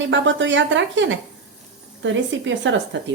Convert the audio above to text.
બાબતો યાદ રાખીએ ને તો રેસીપીઓ સરસ થતી.